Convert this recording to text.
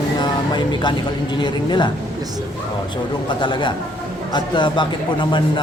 May mechanical engineering nila. Yes, sir. Oh, so doon ka talaga. At bakit po naman